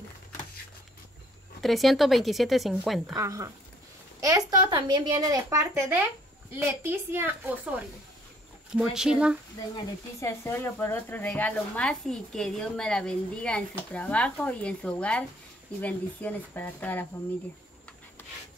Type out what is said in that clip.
327.50. Ajá. Esto también viene de parte de Leticia Osorio. Mochila. Gracias, doña Leticia Osorio, por otro regalo más y que Dios me la bendiga en su trabajo y en su hogar y bendiciones para toda la familia.